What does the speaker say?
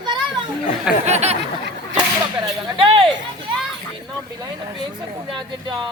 டேய், என்ன அப்படிலாம் என்ன பேசக்கூடாதுடா.